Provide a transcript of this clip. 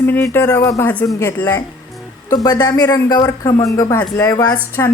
मिनिटं रवा भाजून घेतलाय. तो बदामी रंगावर खमंग भाजलाय, वास छान.